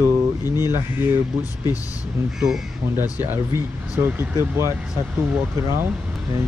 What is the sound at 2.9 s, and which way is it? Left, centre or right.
Speech, right.